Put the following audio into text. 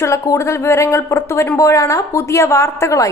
കൂടുതൽ വിവരങ്ങൾ പുറത്തുവരുമ്പോഴാണ് പുതിയ വാർത്തകളായി.